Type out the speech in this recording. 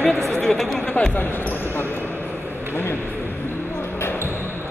Моменты создает, так будем катать сами сейчас. Моменты.